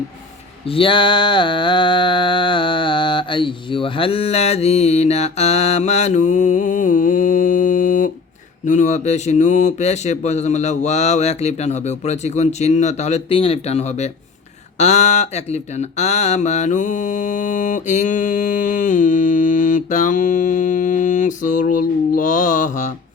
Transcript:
ইয়া আইয়ুহাল্লাযীনা আমানু, নুন ওয়া পেশ নু, পেশ পর ওয়াও এক লিপ টান হবে, উপরে চিকন চিহ্ন, তাহলে তিন আলিফ টান হবে। আ এক লিপ টান, আমানু ইন তানসুরুল্লাহ।